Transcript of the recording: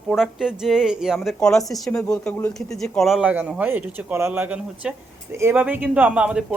প্রোডাক্টের যে আমাদের কলার সিস্টেমের বোরকাগুলোর ক্ষেত্রে যে কলার লাগানো হয়, এটা হচ্ছে কলার লাগানো হচ্ছে। তো এভাবেই কিন্তু আমরা আমাদের।